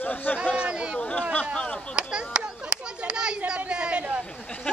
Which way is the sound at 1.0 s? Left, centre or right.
Left.